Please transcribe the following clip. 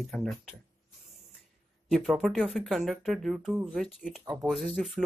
Conductor. The property of a conductor due to which it opposes the flow.